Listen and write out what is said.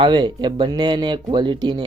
આવે એ બંનેને ક્વોલિટીને.